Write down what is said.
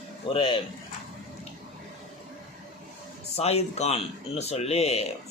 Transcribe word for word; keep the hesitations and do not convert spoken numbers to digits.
ஒரு சாயித் கான்னு சொல்லி.